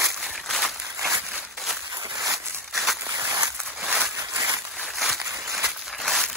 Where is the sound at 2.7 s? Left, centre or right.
Centre.